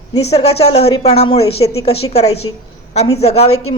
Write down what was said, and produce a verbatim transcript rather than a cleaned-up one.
निसर्गाच्या लहरीपणामुळे शेती कशी करायची? आम्ही जगावे की.